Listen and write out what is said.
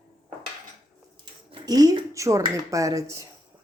І чорний перець.